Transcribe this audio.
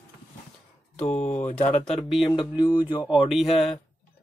तो ज़्यादातर BMW जो ऑडी है।